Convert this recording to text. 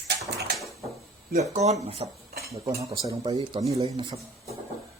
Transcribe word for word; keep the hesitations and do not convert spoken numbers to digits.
เลือดก้อนนะครับเลือดก้อนเราก็ใส่ลงไปตอนนี้เลยนะครับ